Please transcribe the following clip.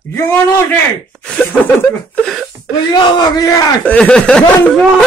Ебанутый! Уёбок, блядь! Гандон!